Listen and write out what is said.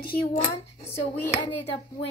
He won, so we ended up winning.